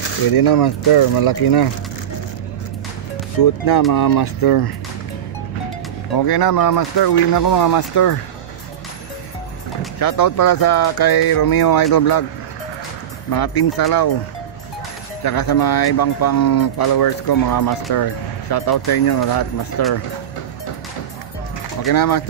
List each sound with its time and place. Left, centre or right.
0.3 s speech: left
3.9 s speech: left
6.1 s speech: left
9.9 s speech: left
13.3 s speech: left
15.2 s speech: left
21.8 s speech: left